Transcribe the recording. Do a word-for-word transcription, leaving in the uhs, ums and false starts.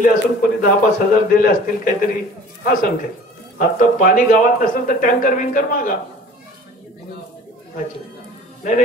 असून कोणी दहा पाच हजार दिले असतील काहीतरी असन काही. आता पाणी गावात नसेल तर टँकर विंकर मागा. अच्छा, नाही नाही.